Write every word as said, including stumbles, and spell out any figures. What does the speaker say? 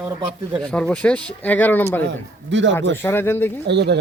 আমরা বাড়তি দেখেন। সর্বশেষ এগারো নম্বর এটা। দুই দাঁত। আচ্ছা, সরাই দেন দেখি। এই যে দেখেন।